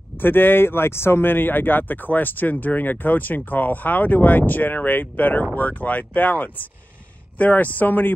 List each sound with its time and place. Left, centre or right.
0.2 s speech: left